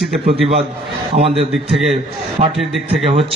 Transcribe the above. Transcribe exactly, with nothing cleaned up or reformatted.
প্রতিবাদ আমাদের দিক থেকে, পার্টির দিক থেকে হচ্ছে।